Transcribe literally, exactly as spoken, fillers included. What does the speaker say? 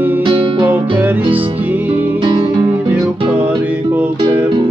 Em qualquer esquina eu paro em qualquer.